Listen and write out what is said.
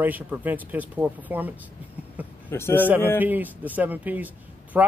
Prevents piss poor performance. The 7 P's. The 7 P's.